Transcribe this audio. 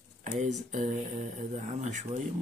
عايز ادعمها شوية.